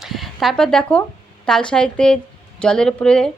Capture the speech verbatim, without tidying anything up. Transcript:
তারপর দেখো তালসারিতে জলের উপরে।